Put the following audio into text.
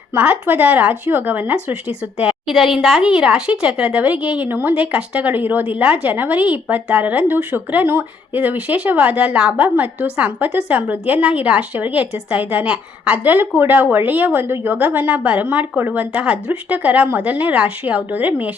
ಮಹತ್ವದ ರಾಜಯೋಗವನ್ನ ಸೃಷ್ಟಿಸುತ್ತೆ. ಇದರಿಂದಾಗಿ ಈ ರಾಶಿ ಚಕ್ರದವರಿಗೆ ಇನ್ನು ಮುಂದೆ ಕಷ್ಟಗಳು ಇರೋದಿಲ್ಲ. ಜನವರಿ 26ರಂದು ಶುಕ್ರನು ಇದು ವಿಶೇಷವಾದ ಲಾಭ ಮತ್ತು ಸಂಪತ್ತು ಸಮೃದ್ಧಿಯನ್ನ ಈ ರಾಶಿಯವರಿಗೆ ಹೆಚ್ಚಿಸ್ತಾ ಇದ್ದಾನೆ. ಅದರಲ್ಲೂ ಕೂಡ ಒಳ್ಳೆಯ ಒಂದು ಯೋಗವನ್ನ ಬರಮಾಡಿಕೊಳ್ಳುವಂತಹ ಅದೃಷ್ಟಕರ ಮೊದಲನೇ ರಾಶಿ ಯಾವುದು ಅಂದ್ರೆ ಮೇಷ.